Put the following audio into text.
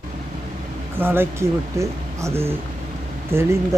கலக்கிவிட்டு அது தெளிந்த.